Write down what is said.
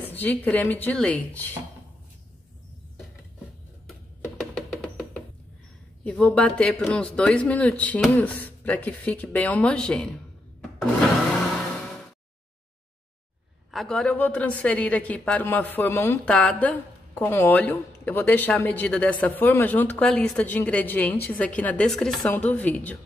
De creme de leite. E vou bater por uns 2 minutinhos para que fique bem homogêneo. Agora eu vou transferir aqui para uma forma untada com óleo. Eu vou deixar a medida dessa forma junto com a lista de ingredientes aqui na descrição do vídeo.